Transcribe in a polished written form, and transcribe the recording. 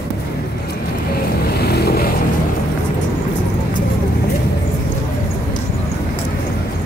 (no speech)